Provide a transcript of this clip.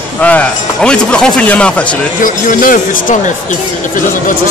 Alright, I want you to put the whole thing in your mouth actually. You know if it's strong if it doesn't go to.